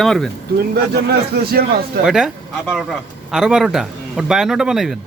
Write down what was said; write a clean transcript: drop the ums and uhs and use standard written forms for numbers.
মারবেন? তুহিন ভাইয়ের জন্য স্পেশাল 5টা। কয়টা? আর 12টা। আরো 12টা? মোট 52টা বানাইবেন।